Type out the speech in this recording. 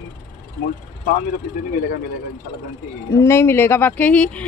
मुल्तान में तो किसी नहीं मिलेगा, मिलेगा इंशाल्लाह, गारंटी। नहीं मिलेगा वाकई ही।